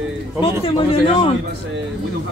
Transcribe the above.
¿Cómo se emocionó?